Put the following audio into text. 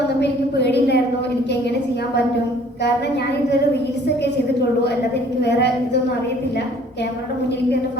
വന്നപ്പോൾ എനിക്ക് പേടിയുണ്ടായിരുന്നു, എനിക്ക് എങ്ങനെ ചെയ്യാൻ പറ്റും. കാരണം ഞാൻ ഇതുവരെ റീൽസ് ഒക്കെ ചെയ്തിട്ടുള്ളൂ, അല്ലാതെ എനിക്ക് വേറെ ഇതൊന്നും അറിയത്തില്ല. ക്യാമറയുടെ മുന്നിലേക്ക് എന്നെ.